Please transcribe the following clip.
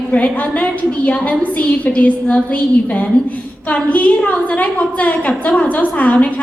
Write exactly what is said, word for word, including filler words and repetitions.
Great honor to be your M C for this lovely event. ก่อนที่เราจะได้พบเจอกับเจ้าบ่าวเจ้าสาวนะคะ